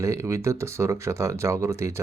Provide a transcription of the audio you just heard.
ವಿದ್ಯುತ್ ಸುರಕ್ಷತಾ ಜಾಗೃತಿ.